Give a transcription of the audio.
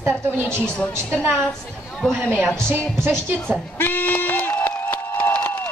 Startovní číslo 14, Bohemia 3, Přeštice.